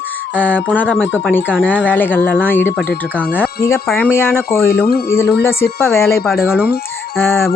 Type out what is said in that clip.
புனரமைப்பு பணிக்கான வேலைகள்லாம் ஈடுபட்டுட்ருக்காங்க. மிக பழமையான கோயிலும் இதில் உள்ள சிற்ப வேலைப்பாடுகளும்.